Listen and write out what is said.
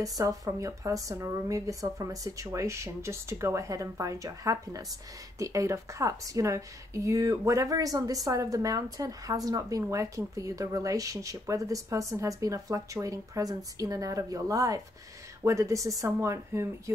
Yourself from your person or remove yourself from a situation just to go ahead and find your happiness. The Eight of Cups, you know, you, whatever is on this side of the mountain has not been working for you. The relationship, whether this person has been a fluctuating presence in and out of your life, whether this is someone whom you